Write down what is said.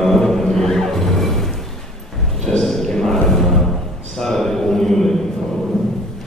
Pentru această chemare la starea de comuniune până la urmă.